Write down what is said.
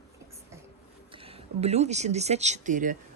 Blue 84.